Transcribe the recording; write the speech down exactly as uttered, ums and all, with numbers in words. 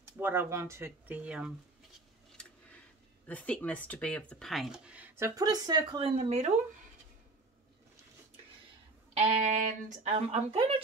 what I wanted the, um, the thickness to be of the paint. So I've put a circle in the middle, and um, I'm going to